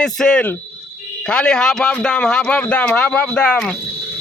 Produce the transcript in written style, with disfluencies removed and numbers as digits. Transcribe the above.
Sell, খালি half half দাম, half half দাম, হাফ হাফ দাম।